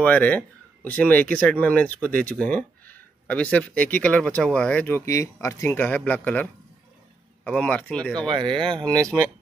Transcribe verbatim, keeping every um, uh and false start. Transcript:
Wire है उसी में एक ही साइड में हमने इसको दे चुके हैं। अभी सिर्फ एक ही कलर बचा हुआ है जो कि अर्थिंग का है, ब्लैक कलर। अब हम अर्थिंग दे रहे हैं। वायर है, हमने इसमें।